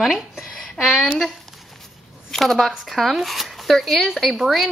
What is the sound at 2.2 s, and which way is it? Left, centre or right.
A woman's voice, centre.